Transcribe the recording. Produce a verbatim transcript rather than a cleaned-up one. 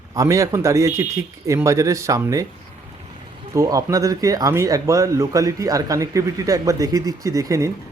আমি এখন দাঁড়িয়ে আছি ঠিক এম বাজারের সামনে। তো আপনাদেরকে আমি একবার লোকালিটি আর কানেক্টিভিটিটা একবার দেখিয়ে দিচ্ছি, দেখে নিন।